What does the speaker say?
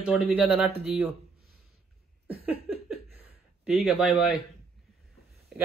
तोड़ भी दिया, नट जियो। ठीक है, बाय बाय।